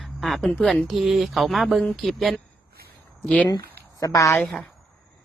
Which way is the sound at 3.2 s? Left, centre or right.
Left.